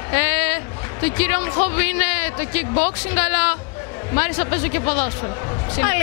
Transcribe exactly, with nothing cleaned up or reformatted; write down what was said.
Ε, το κύριο μου χόμπι είναι το kickboxing, αλλά μ' άρεσε να παίζω και ποδόσφαιρο.